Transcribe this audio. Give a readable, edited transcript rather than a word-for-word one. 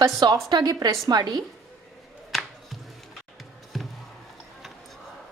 ಸಾಫ್ಟಾಗಿ ಪ್ರೆಸ್ ಮಾಡಿ.